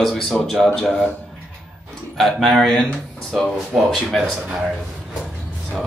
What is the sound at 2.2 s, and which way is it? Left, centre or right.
Speech, centre.